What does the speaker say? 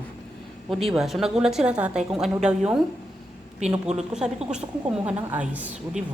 O diba? So nagulat sila tatay kung ano daw yung pinupulot ko. Sabi ko gusto kong kumuha ng ice. O diba?